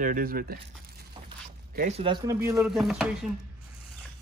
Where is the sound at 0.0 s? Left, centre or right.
Right.